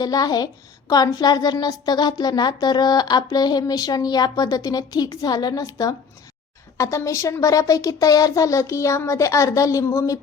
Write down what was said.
आहे. कॉर्नफ्लॉवर जर नसतं घातलं ना तर आपलं हे मिश्रण या पद्धतीने थिक झालं नसतं. आता मिश्रण बऱ्यापैकी तयार झालं की यामध्ये अर्धा लिंबू मी